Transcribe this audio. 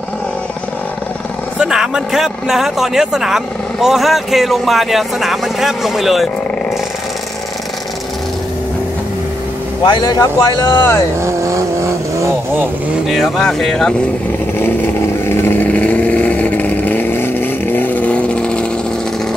สนามมันแคบนะฮะตอนนี้สนามพอ 5K ลงมาเนี่ยสนามมันแคบลงไปเลย ไวเลยครับไวเลย โอ้โหนี่ครับ 5K ครับ